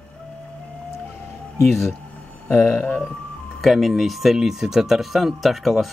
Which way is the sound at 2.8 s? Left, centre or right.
Left.